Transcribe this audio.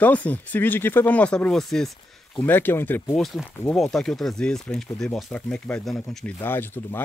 Então, sim, esse vídeo aqui foi para mostrar para vocês como é que é o entreposto. Eu vou voltar aqui outras vezes pra gente poder mostrar como é que vai dando a continuidade e tudo mais.